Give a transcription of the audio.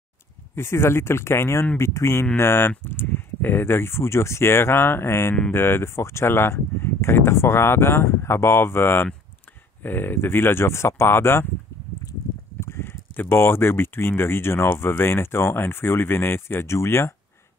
This is a little canyon between the Rifugio Sierra and the Forcella Creta Forada, above the village of Sappada, the border between the region of Veneto and Friuli Venezia Giulia.